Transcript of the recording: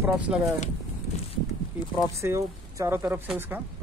Props लगाया है, ये प्रॉप से वो चारों तरफ से उसका।